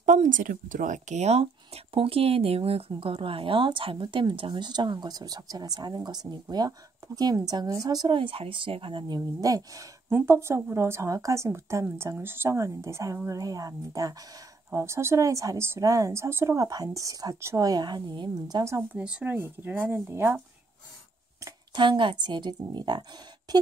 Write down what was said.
10번 문제를 보도록 할게요. 보기의 내용을 근거로 하여 잘못된 문장을 수정한 것으로 적절하지 않은 것은 이고요. 보기의 문장은 서술어의 자릿수에 관한 내용인데 문법적으로 정확하지 못한 문장을 수정하는 데 사용을 해야 합니다. 서술어의 자릿수란 서술어가 반드시 갖추어야 하는 문장 성분의 수를 얘기를 하는데요. 다음과 같이 예를 듭니다.